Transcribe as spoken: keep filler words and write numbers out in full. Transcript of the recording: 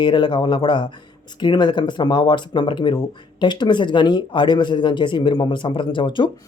ఏరియాలో కావాలన్నా కూడా స్క్రీన్ మీద కనిపిస్తున్న మా వాట్సాప్ నెంబర్కి మీరు టెక్స్ట్ మెసేజ్ కానీ ఆడియో మెసేజ్ కానీ చేసి మీరు మమ్మల్ని సంప్రదించవచ్చు.